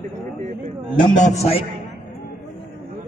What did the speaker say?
लंब of side.